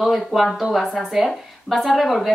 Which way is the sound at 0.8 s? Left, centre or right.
Centre.